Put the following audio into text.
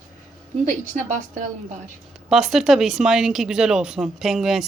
Bunu da içine bastıralım bari. Bastır tabii, İsmail'inki güzel olsun. Penguen.